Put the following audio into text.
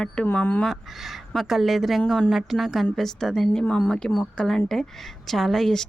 మా అమ్మ మా కళ్ళెదురుగా ఉన్నట్టు నాకు అనిపిస్తుందండి. మా అమ్మకి మొక్కలంటే చాలా ఇష్టం.